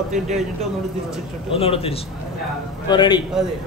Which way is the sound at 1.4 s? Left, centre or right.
Centre.